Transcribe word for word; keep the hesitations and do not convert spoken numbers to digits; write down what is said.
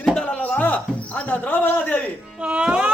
இருந்தால் அல்லவா அந்த திரௌபதா தேவி.